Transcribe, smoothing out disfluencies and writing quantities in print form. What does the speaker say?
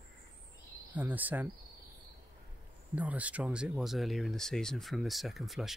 And the scent not as strong as it was earlier in the season from the second flush.